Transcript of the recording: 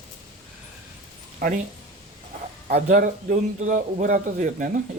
आणि आधार देऊन तुला उभं राहताच येत नाही ना?